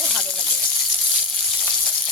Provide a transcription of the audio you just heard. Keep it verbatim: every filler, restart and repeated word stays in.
ভালো লাগে।